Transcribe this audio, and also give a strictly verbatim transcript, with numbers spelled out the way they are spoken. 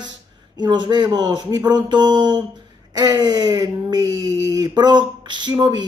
Y nos vemos muy pronto en mi próximo vídeo.